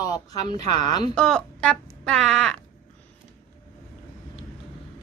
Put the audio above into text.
อบคำถาม โอตัปปะ